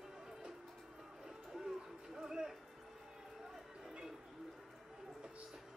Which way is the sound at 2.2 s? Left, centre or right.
Centre.